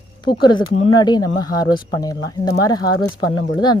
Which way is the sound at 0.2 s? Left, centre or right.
Centre.